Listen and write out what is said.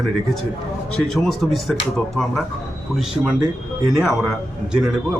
রেখেছে, সেই সমস্ত বিস্তারিত তথ্য আমরা পুলিশ রিমান্ডে এনে আমরা জেনে নেব।